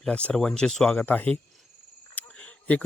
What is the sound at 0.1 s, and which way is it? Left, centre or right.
Speech, left.